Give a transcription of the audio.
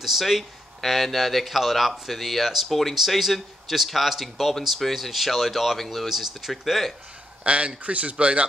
The sea, and they're coloured up for the sporting season. Just casting bobbin spoons and shallow diving lures is the trick there. And Chris has been up